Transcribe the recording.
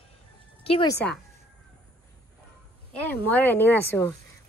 কি কৰিছা? ময়ো এনেই আছোঁ।